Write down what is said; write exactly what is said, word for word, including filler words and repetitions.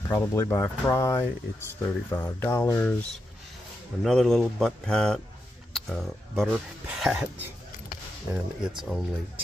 Probably by Fry. It's thirty-five dollars. Another little butt pat, uh, butter pat, and it's only